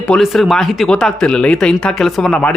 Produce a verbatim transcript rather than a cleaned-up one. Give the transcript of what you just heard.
ಪೊಲೀಸರಿಗೆ ಮಾಹಿತಿ ಗೊತ್ತಾಗ್ತಿರ್ಲಿಲ್ಲ ಈತ ಇಂಥ ಕೆಲಸವನ್ನ ಮಾಡಿ.